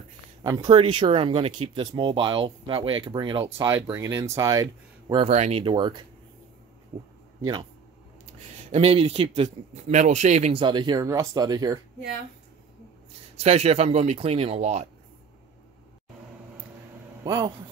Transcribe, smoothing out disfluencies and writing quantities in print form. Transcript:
I'm pretty sure I'm going to keep this mobile. That way I can bring it outside, bring it inside, wherever I need to work. You know. And maybe to keep the metal shavings out of here and rust out of here. Yeah. Especially if I'm going to be cleaning a lot. Well,